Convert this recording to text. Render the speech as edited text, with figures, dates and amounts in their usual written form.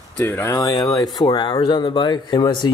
Dude, I only have like 4 hours on the bike. They must have